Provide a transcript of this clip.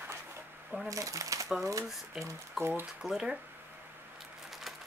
Ornament bows in gold glitter.